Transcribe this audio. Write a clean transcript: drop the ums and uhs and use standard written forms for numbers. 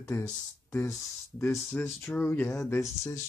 This is true, yeah, this is.